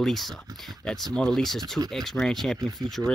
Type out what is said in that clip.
Lisa. That's Mona Lisa's 2X Grand Champion Futurista.